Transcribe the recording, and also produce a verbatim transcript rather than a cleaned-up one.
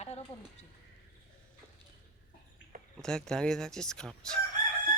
দেখ, দাঁড়িয়ে থাকছিস, কাঁপছে।